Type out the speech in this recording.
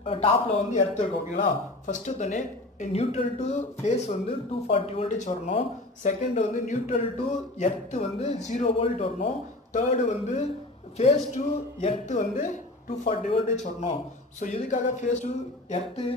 டாப்பில் வந்து எர்த் இருக்கும், ஓகேங்களா? ஃபஸ்ட்டு தானே neutral to face வந்து 240 வோல்டேஜ் வரணும். செகண்ட் வந்து neutral to earth வந்து 0 வோல்ட் வரணும். தேர்டு வந்து face to earth வந்து 240 வோல்டேஜ் வரணும். ஸோ எதுக்காக face to earth?